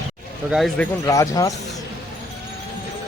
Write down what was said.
তো গাইস দেখুন রাজহাঁস।